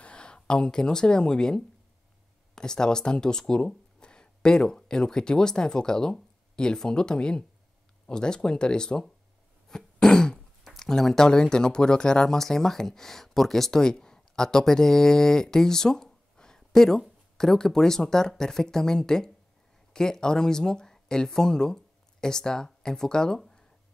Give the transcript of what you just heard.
Aunque no se vea muy bien, está bastante oscuro, pero el objetivo está enfocado y el fondo también. ¿Os dais cuenta de esto? Lamentablemente no puedo aclarar más la imagen porque estoy a tope de ISO, pero creo que podéis notar perfectamente que ahora mismo el fondo está enfocado.